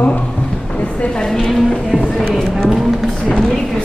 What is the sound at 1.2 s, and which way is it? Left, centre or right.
Speech, centre.